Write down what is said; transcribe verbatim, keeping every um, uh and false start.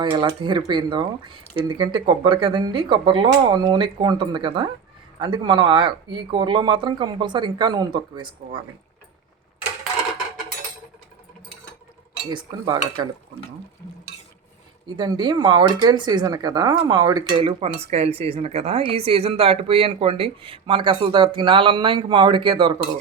ఎలా తేరిపోయిందో. ఎందుకంటే కొబ్బరి కదండి, కొబ్బరిలో నూనె ఎక్కువ ఉంటుంది కదా, అందుకే మనం ఈ కూరలో మాత్రం కంపల్సరీ ఇంకా నూనె తక్కువ వేసుకోవాలి. వేసుకుని బాగా కలుపుకుందాం. ఇదండి మామిడికాయల సీజన్ కదా, మామిడికాయలు పనసకాయల సీజన్ కదా. ఈ సీజన్ దాటిపోయి అనుకోండి మనకు అసలు తినాలన్నా ఇంక మామిడికాయ దొరకదు.